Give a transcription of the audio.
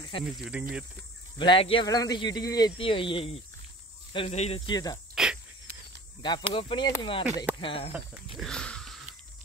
شوٹنگ وی ایتھے۔ بلیکیا فلم دی شوٹنگ وی ایتھے ہی ہوئی ہیگی۔ تینوں صحیح دسیے تاں گپ گپ نہیں اسیں ماردے۔ ہاں۔